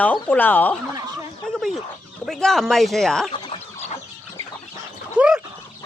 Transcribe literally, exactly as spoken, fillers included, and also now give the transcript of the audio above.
Oh, pula oh. Amo na siya. Ay, gabay, gabay gamay siya. Kurk!